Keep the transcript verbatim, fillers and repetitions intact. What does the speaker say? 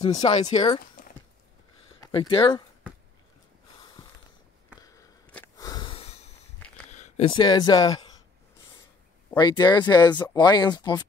Some signs here. Right there. It says, uh, right there, it says Lions Bluff.